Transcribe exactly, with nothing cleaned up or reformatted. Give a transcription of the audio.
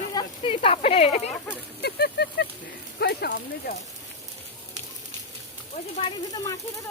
যাচ্ছি তাপে। কই সামনে যাও। ওই যে বাড়ির ভিতর মাসিরা।